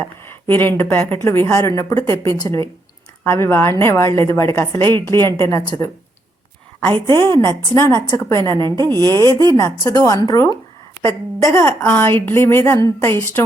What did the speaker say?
ఈ 2 ప్యాకెట్లు విహార్ ఉన్నప్పుడు తెప్పించినవి. అవి వాడనే వాడలేదు, వాడికి అసలే ఇడ్లీ అంటే నచ్చదు. అయితే నచ్చినా నచ్చకపోయినానంటే ఏది నచ్చదు అనరు, పెద్దగా ఆ ఇడ్లీ మీద అంత ఇష్టం.